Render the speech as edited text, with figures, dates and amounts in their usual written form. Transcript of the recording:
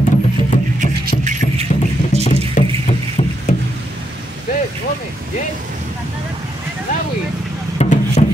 Se, ome, yei, naui.